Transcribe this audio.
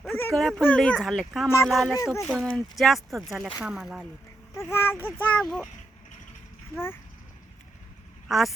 फुटकळ्या पण लई झाल्या कामाला आल्या तर पण जास्तच झाल्या कामाला आले. आज.